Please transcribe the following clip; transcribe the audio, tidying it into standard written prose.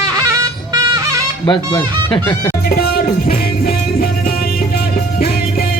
બસ બસ.